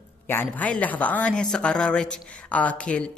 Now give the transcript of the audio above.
يعني بهاي اللحظة أنا هسه قررت اكل.